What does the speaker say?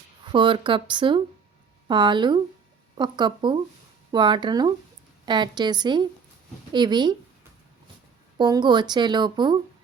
4 cups పాలు, 1 cup వాటర్ను add చేసి ఇవి పొంగు వచ్చేలోపు.